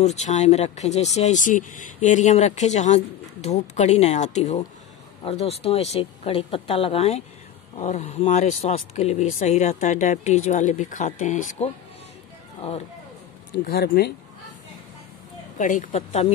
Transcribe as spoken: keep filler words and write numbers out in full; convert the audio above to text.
छाए में रखें, जैसे ऐसी एरिया में रखें जहाँ धूप कड़ी नहीं आती हो। और दोस्तों ऐसे कढ़ी पत्ता लगाएं और हमारे स्वास्थ्य के लिए भी सही रहता है। डायबिटीज वाले भी खाते हैं इसको। और घर में कढ़ी पत्ता।